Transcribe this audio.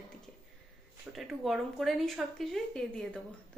দিকে। তো ওটা একটু গরম করে নিই সব কিছুই, দিয়ে দিয়ে দেবো। তো।